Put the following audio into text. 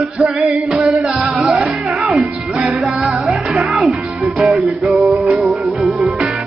Train, let it out. Let it out. Let it out. Let it out. Before you go.